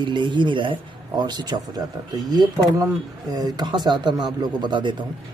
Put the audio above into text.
ले ही नहीं रहा है और स्विच ऑफ हो जाता है। तो ये प्रॉब्लम कहाँ से आता है मैं आप लोगों को बता देता हूँ।